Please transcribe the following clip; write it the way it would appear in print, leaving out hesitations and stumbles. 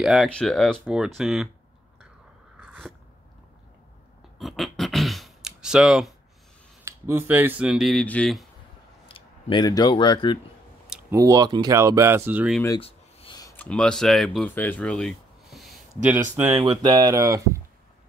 Action S14. So, Blueface and DDG made a dope record. Moonwalking Calabasas remix. I must say, Blueface really did his thing with that.